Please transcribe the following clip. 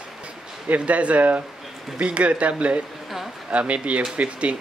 If there's a bigger tablet, maybe a 15.